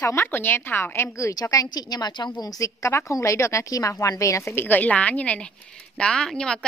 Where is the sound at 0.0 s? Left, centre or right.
Left.